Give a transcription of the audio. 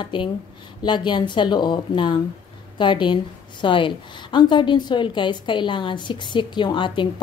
Ating lagyan sa loob ng garden soil. Ang garden soil guys, kailangan siksik yung ating